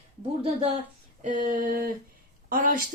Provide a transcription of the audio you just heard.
Burada da araştırma.